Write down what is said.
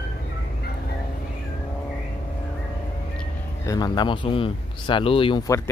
Les mandamos un saludo y un fuerte